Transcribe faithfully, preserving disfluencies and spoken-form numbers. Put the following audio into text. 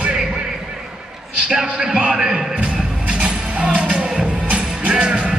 Stop the party. Oh, yeah.